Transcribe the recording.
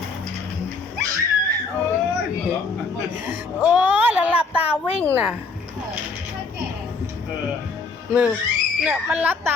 โอ้ย แล้วหลับตาวิ่งน่ะ เออ หนึ่งเนี่ยมันหลับตา